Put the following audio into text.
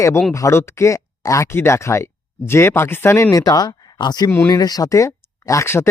এবং ভারতকে একই দেখায়, যে পাকিস্তানের নেতা আসিম মুনিরের সাথে একসাথে।